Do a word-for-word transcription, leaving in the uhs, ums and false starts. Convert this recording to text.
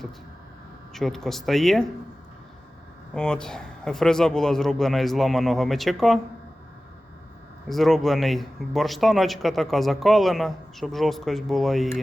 Тут чітко стає. От. Фреза була зроблена із ламаного мечака. Зроблений борштаночка така закалена, щоб жорсткость була її.